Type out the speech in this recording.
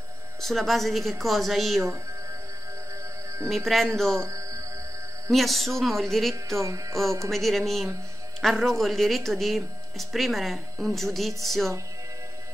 Sulla base di che cosa io mi assumo il diritto, o come dire, mi arrogo il diritto di esprimere un giudizio?